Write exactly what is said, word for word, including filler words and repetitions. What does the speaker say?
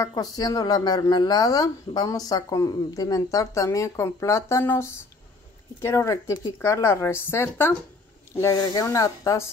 Cociendo la mermelada, vamos a condimentar también con plátanos. Quiero rectificar la receta. Le agregué una taza.